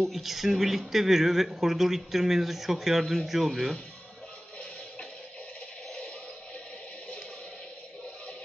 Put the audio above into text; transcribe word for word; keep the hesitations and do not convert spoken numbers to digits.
İkisini birlikte veriyor ve koridoru ittirmenize çok yardımcı oluyor.